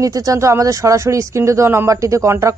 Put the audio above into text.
নিতে চান তো আমাদের সরাসরি স্ক্রিনে দেওয়া নাম্বারটিতে কন্ট্যাক্ট।